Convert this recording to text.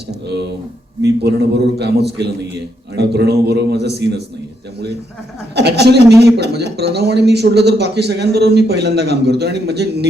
मी प्रणवबरोबर कामच केलं नाहीये आणि प्रणव बरोबर माझा सीनच नाहीये, त्यामुळे. ॲक्च्युली मी पण, म्हणजे प्रणव आणि मी सोडलं तर बाकी सगळ्यांबरोबर मी पहिल्यांदा काम करतो आणि म्हणजे.